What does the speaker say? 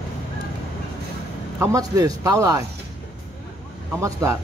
How much this? เท่าไหร่ How much that?